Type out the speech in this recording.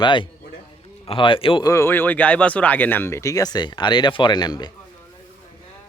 ভাই হয়, ওই ওই গাই বাছুর আগে নামবে, ঠিক আছে, আর এটা পরে নামবে।